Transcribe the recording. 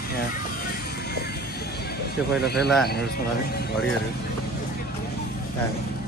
यहाँ त्यो पहिला पहिला हामीहरू छौँ हामी घडीहरू।